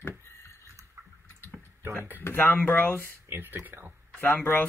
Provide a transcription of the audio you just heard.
Doink. Zambros. Insta-kill. Zambros.